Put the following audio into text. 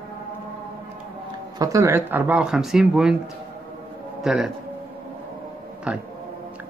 فطلعت 54.3. طيب.